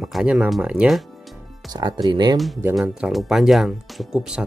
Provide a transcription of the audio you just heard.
Makanya namanya saat rename jangan terlalu panjang, cukup.